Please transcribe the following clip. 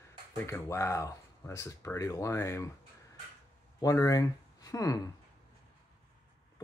Thinking, wow, this is pretty lame. Wondering,